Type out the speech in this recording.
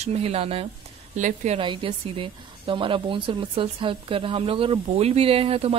में हिलाना है, लेफ्ट या राइट या सीधे, तो हमारा बोन्स और मसल्स हेल्प कर रहा है। हम लोग अगर बोल भी रहे हैं तो।